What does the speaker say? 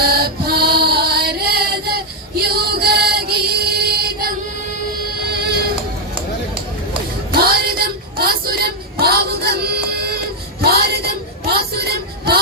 ഭാരത യുഗഗീതം. ഭാരതം പാസുരം പാവുകം, ഭാരതം പാസുരം.